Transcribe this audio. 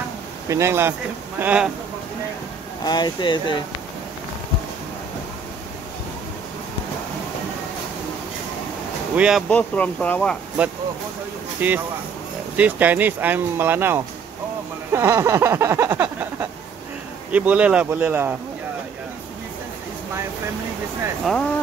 Penang lah. Same, my wife also from Penang. I see, I see. We are both from Sarawak, but Oh, both of you from Sarawak. She's Chinese, I'm Melanau. Oh, Melanau. Eh, boleh lah, boleh lah. Yeah. This business is my family business. Ah.